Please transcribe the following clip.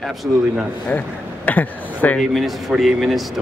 Absolutely not. 48 minutes, 48 minutes.